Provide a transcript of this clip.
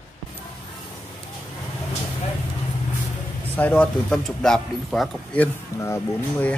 Size đo từ tâm trục đạp đến khóa cọc yên là 42.